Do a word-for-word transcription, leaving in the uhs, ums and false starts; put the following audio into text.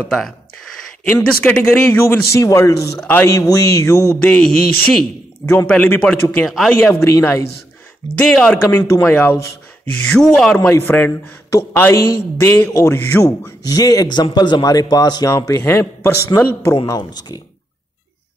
करता है। In this category you will see words I, we, you, they, he, she, जो हम पहले भी पढ़ चुके हैं। I have green eyes, they are coming to my house, you are my friend. तो आई, दे और यू, ये एग्जांपल्स हमारे पास यहां पे हैं पर्सनल प्रोनाउंस की।